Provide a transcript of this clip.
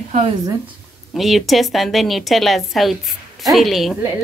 How is it? You taste and then you tell us how it's feeling.